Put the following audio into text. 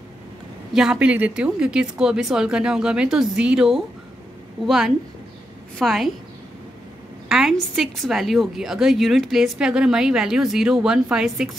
यहाँ पे लिख देती हूँ क्योंकि इसको अभी सॉल्व करना होगा हमें। तो 0 1 5 एंड 6 वैल्यू होगी। अगर यूनिट प्लेस पे अगर हमारी वैल्यू 0 1 5 6।